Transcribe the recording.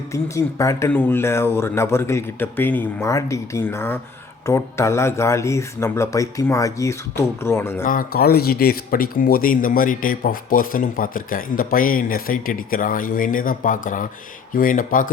Thinking pattern உள்ள ஒரு நபர்கள்கிட்ட போய் நீங்கள் மாட்டிக்கிட்டீங்கன்னா டோட்டலாக காலி, நம்மளை பைத்தியமாக ஆகி சுத்த விட்ருவானுங்க. நான் காலேஜ் டேஸ் படிக்கும்போதே இந்த மாதிரி டைப் ஆஃப் பர்சனும் பார்த்துருக்கேன். இந்த பையன் என்னை சைட் அடிக்கிறான், இவன் என்னை தான் பார்க்குறான், இவன் என்னை பார்க்க.